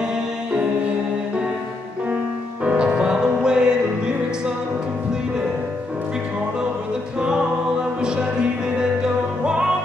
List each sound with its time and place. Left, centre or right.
2.6 s music: centre
8.0 s music: centre